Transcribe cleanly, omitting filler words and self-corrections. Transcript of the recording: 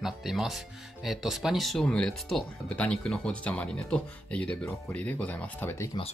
なっています。スパニッシュオムレツと豚肉のほうじ茶マリネとゆでブロッコリーでございます。食べていきましょう。